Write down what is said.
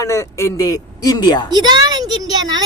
എന്റെ ഇന്ത്യ. ഇതാണ് എന്റെ ഇന്ത്യ എന്നാണ്.